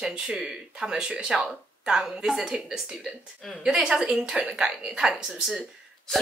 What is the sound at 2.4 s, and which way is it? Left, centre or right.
Speech, centre.